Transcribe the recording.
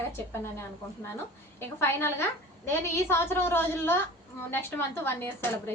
చెప్పానని అనుకుంటున్నాను. ఇక ఫైనల్గా నేను ఈ సంవత్సరం రోజుల్లో next month 1 year celebration.